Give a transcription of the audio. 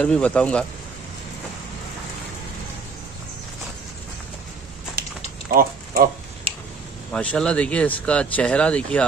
भी बताऊंगा। माशाल्लाह देखिए इसका चेहरा देखिए।